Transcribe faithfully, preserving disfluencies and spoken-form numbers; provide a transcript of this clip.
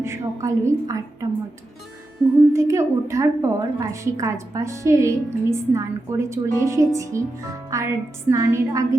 সকাল ওই আটটা মতো। ঘুম থেকে ওঠার পর বাসি কাজ বাজ সেরে আমি স্নান করে চলে এসেছি। আর স্নানের আগে।